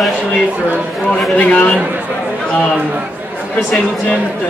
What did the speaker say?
Especially for throwing everything on. Chris Hazelton,